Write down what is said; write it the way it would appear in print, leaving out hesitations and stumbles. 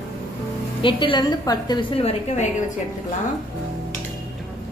8லேருந்து 10 whistle வரைக்கும் வேக வச்சு எடுத்துக்கலாம்.